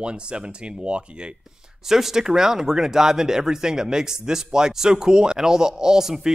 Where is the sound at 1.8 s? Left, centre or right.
Centre.